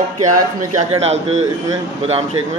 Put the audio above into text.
क्या है इसमें, क्या क्या डालते हो इसमें बादाम शेक में?